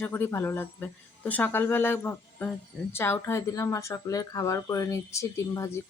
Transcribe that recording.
আশা করি ভালো লাগবে। তো সকালবেলায় চা উঠাই দিলাম আর সকালের খাবার করে নিচ্ছি, ডিম ভাজি।